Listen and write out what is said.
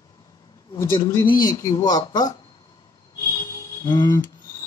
वो ज़रूरी नहीं है कि वो आपका।